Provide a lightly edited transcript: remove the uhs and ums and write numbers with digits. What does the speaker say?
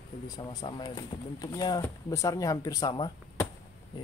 Jadi sama-sama LED. Bentuknya besarnya hampir sama.